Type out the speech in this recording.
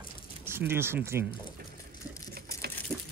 순딩순딩.